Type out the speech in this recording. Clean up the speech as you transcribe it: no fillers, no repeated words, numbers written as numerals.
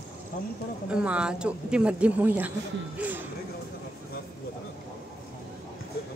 Ma chu dim a dim ui a.